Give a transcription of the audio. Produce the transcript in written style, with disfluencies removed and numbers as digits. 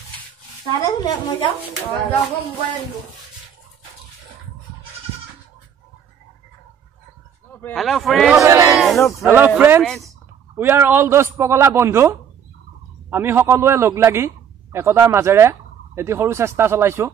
Hello friends. Hello friends, we are all দোস্ত পগলা বন্ধু। আমি সকলোৱে লগ লাগি একতাৰ মাজেৰে এটি সৰু চেষ্টা চলাইছোঁ।